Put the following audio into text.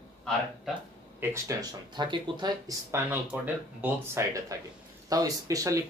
আর একটা এক্সটেনশন থাকে কোথায়? স্পাইনাল কর্ডের বোথ সাইডে থাকে। তাও স্পেশালি।